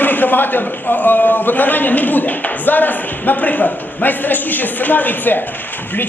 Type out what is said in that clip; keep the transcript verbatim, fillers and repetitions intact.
Вимагати е, е, виконання не буде. Зараз, наприклад, найстрашніший сценарій — це.